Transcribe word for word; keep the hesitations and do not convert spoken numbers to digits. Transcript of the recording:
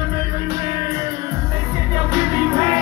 They said they'll give me pain.